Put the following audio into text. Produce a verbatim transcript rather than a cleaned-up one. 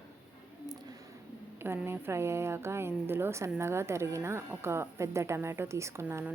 ఇవన్నీ ఫ్రై అయ్యాక ఇందులో సన్నగా తరిగిన ఒక పెద్ద టమాటో తీసుకున్నాను.